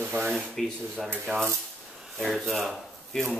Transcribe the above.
The varnish pieces that are done. There's a few more.